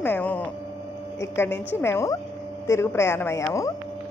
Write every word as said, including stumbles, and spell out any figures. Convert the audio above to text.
మేము ఇక్కడి నుంచి మేము తిరుగు ప్రయాణం అయ్యాము.